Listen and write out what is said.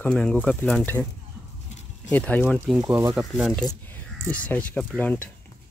Mango का plant है, ये Taiwan pink guava का प्लांट है। इस साइज का प्लांट।